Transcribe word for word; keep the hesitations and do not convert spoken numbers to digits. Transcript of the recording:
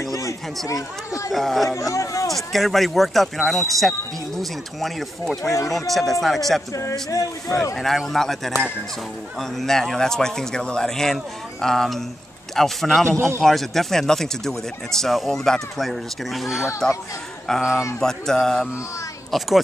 A little intensity, um, just get everybody worked up. You know, I don't accept be losing twenty to four, twenty. We don't accept that's not acceptable in this league, Right. And I will not let that happen. So other than that, you know, that's why things get a little out of hand. Um, our phenomenal umpires have definitely had nothing to do with it. It's uh, all about the players just getting a little worked up. Um, but um, Of course.